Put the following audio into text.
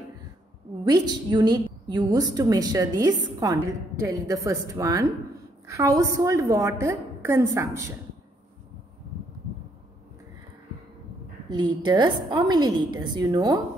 Which unit used to measure this quantity? Tell the first one, household water consumption. Liters or milliliters. You know,